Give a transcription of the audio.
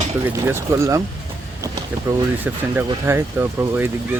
তোকে জিজ্ঞেস করলাম যে প্রভুর রিসেপশনটা কোথায়, তো প্রভু এই দিক দিয়ে।